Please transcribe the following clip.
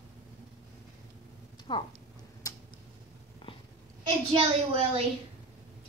Oh. It's Jelly Willy.